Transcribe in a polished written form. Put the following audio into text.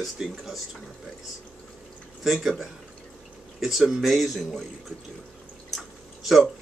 Existing customer base. Think about it. It's amazing what you could do. So